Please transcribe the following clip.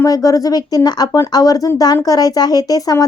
गरजू व्यक्तींना आपण आवर्जून दान करायचं आहे. ते.